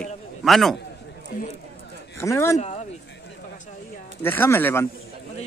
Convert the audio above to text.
Manu. Déjame levantar. Déjame levantar.